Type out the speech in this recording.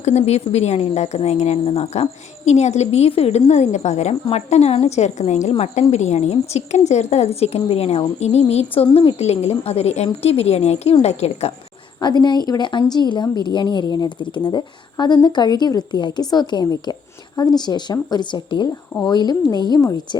നമുക്കിന്ന് ബീഫ് ബിരിയാണി ഉണ്ടാക്കുന്നത് എങ്ങനെയാണെന്ന് നോക്കാം. ഇനി അതിൽ ബീഫ് ഇടുന്നതിന് പകരം മട്ടനാണ് ചേർക്കുന്നതെങ്കിൽ മട്ടൻ ബിരിയാണിയും, ചിക്കൻ ചേർത്താൽ അത് ചിക്കൻ ബിരിയാണി ആവും. ഇനി മീറ്റ്സ് ഒന്നും ഇട്ടില്ലെങ്കിലും അതൊരു എംപ്റ്റി ബിരിയാണിയാക്കി ഉണ്ടാക്കിയെടുക്കാം. അതിനായി ഇവിടെ 5 കിലോ ബിരിയാണി അരിയാണ് എടുത്തിരിക്കുന്നത്. അതൊന്ന് കഴുകി വൃത്തിയാക്കി സോക്ക് ചെയ്യാൻ വയ്ക്കുക. അതിനുശേഷം ഒരു ചട്ടിയിൽ ഓയിലും നെയ്യും ഒഴിച്ച്